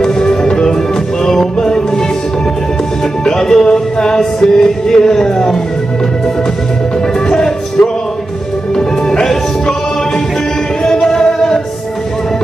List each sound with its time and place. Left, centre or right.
0.0 s music: centre
3.3 s music: centre
7.2 s music: centre